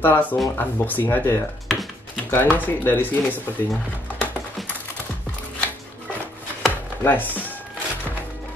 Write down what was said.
Kita langsung unboxing aja ya. Bukanya sih dari sini sepertinya. Nice.